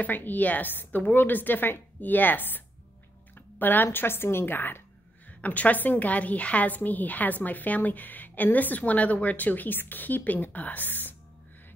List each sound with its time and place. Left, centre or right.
0.0 s a woman's voice: left